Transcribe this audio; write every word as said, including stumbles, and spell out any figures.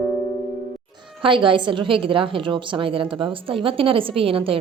Hi guys, ಎಲ್ಲರೂ ಹೇಗಿದ್ದೀರಾ? ಎಲ್ಲರೂ ಚೆನ್ನಾಗಿದ್ದೀರಾ ಅಂತ ಭಾವಿಸ್ತಾ ಇವತ್ತಿನ ರೆಸಿಪಿ ಏನಂತ.